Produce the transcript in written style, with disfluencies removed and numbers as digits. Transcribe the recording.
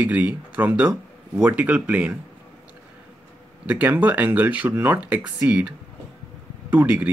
Degree from the vertical plane. The camber angle should not exceed 2 degree.